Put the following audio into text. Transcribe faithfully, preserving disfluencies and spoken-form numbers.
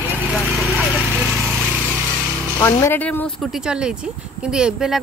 ଅନମ୍ୟାରିଡ଼ରେ ମୁଁ ସ୍କୁଟି ଚଲେଇଛି, କିନ୍ତୁ ଏବେ।